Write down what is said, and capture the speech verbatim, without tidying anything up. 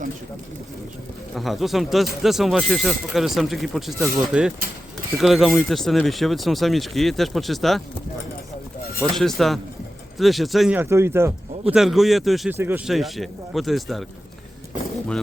Aha, tu są, to, to są właśnie, jeszcze raz pokażę samczyki po trzysta złotych. Tu kolega mówi też ceny wyjściowe, to są samiczki, też po trzysta? Po trzysta. Tyle się ceni, a kto i to utarguje, to już jest jego szczęście, bo to jest targ.